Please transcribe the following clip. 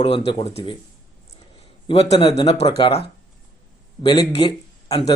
ಕೊಡುವಂತೆ ಕೊಡ್ತೀವಿ. ಇವತ್ತಿನ ದಿನ ಪ್ರಕಾರ ಬೆಳಿಗ್ಗೆ ಅಂತ.